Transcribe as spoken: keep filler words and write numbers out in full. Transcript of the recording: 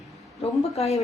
ரொம்ப காய.